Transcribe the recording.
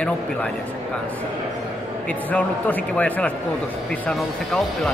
Oppilaidensa kanssa. Itse asiassa on ollut tosi kivoja sellaiset koulutukset, missä on ollut sekä oppilaat.